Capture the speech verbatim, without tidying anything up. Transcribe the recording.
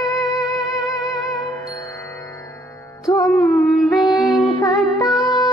త్వం వెంకటా.